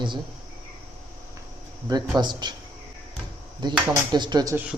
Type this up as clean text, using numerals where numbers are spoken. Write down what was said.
Breakfast দেখি কেমন test হয়েছে।